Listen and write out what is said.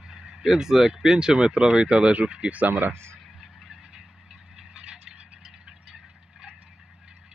Więc jak 5-metrowej talerzówki w sam raz.